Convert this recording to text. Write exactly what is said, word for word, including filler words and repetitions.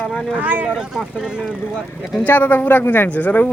কুঞ্চা তো পুরা কুঞ্চা আনছে সেটা।